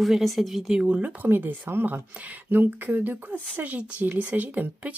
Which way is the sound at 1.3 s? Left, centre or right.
Right.